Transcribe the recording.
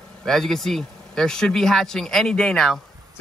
But as you can see, there should be hatching any day now.